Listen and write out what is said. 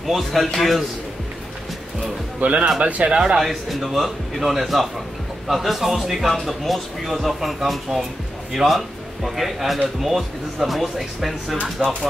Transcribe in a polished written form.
Most healthiest बोलो ना, अबल शरावड़ा spice in the world, is known as saffron. Now this mostly comes, the most pure saffron comes from Iran, okay, and it is the most expensive saffron.